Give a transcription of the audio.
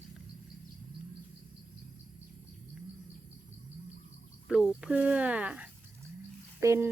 ปลูกเพื่อ เป็น